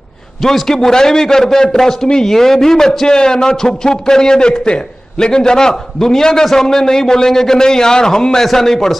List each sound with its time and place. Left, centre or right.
0.4 s a man's voice: centre